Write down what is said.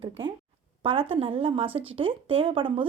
இருக்கேன். பழத்தை நல்லா மசிச்சுட்டு தேவைப்படும் போது.